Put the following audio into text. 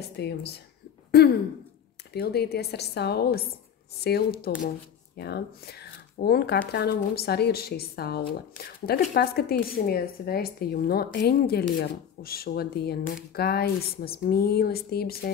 Vēstījums. Pildīties ar saules siltumu. Jā. Un katrā no mums arī ir šī saule. Un tagad paskatīsimies vēstījumu no eņģeļiem uz šodienu, gaismas, mīlestības.